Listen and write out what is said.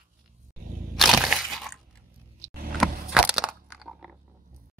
(no speech)